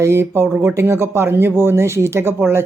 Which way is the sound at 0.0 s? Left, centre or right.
Right.